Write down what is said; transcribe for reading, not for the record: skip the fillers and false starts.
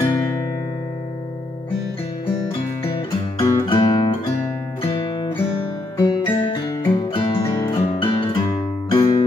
(no speech)